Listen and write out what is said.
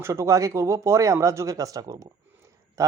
অংশটুকু আগে করব, পরে আমরা যোগের কাজটা করব।